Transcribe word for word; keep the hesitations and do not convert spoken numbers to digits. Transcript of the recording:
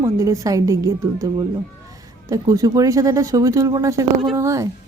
মন্দিরের সাইডে গিয়ে তুলতে বললো। তা কুচুপরির সাথে একটা ছবি তুলবো না সে কখনো হয়?